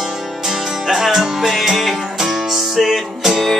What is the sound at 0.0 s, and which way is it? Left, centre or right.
Music, centre.